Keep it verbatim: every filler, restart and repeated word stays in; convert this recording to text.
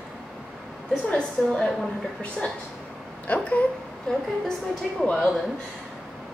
This one is still at one hundred percent. Okay, okay, this might take a while then.